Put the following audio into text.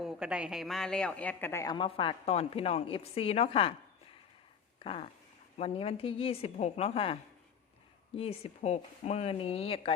ก็ได้ให้มาแล้วแอดก็ได้เอามาฝากตอนพี่น้อง FC เนาะค่ะ ค่ะ วันนี้วันที่ 26 เนาะค่ะ 26 มือนี้ก็